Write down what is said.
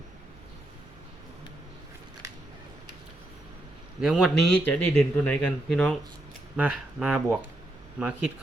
เดี๋ยวงวดนี้จะได้เด่นตัวไหนกันพี่น้อง มาบวก มาคิด